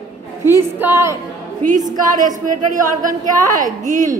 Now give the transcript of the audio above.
Fish का respiratory organ क्या है? गिल।